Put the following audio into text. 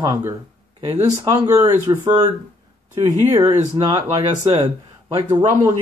Hunger. Okay, this hunger is referred to here is not, like I said, like the rumbling.